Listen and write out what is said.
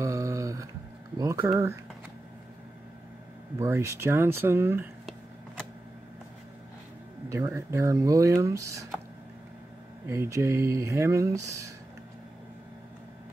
Welker, Bryce Johnson, Darren Williams, A.J. Hammonds.